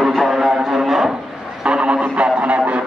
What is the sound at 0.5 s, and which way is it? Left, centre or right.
Speech, centre.